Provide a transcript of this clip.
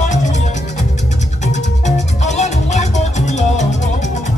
Ọlọ́run wá gbójú lọ.